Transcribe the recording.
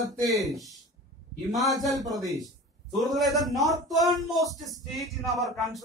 Pradesh, Himachal Pradesh. സുഹൃത്തുക്കളെ, the northern most state in our country.